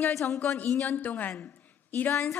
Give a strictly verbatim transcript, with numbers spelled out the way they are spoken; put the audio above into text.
정권 이 년 동안 이러한